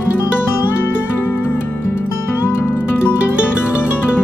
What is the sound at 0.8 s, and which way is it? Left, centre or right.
Music, left.